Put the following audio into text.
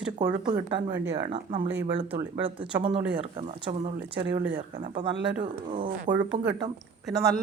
ഇച്ചിരി കൊഴുപ്പ് കിട്ടാൻ വേണ്ടിയാണ് നമ്മൾ ഈ ചുമന്നുള്ളി ചേർക്കുന്നത്, ചുമന്നുള്ളി ചെറിയുള്ളി ചേർക്കുന്നത്. അപ്പോൾ നല്ലൊരു കൊഴുപ്പും കിട്ടും, പിന്നെ നല്ല.